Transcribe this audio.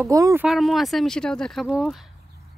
গরুর ফার্মও আছে, আমি সেটাও দেখাবো।